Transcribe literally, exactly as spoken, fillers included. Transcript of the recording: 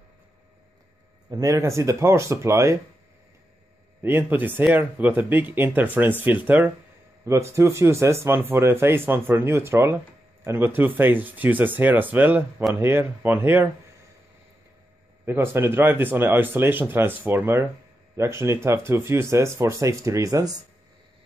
And here you can see the power supply. The input is here. We got a big interference filter. We got two fuses, one for the phase, one for neutral. And we got two phase fuses here as well, one here, one here. Because when you drive this on an isolation transformer, you actually need to have two fuses for safety reasons.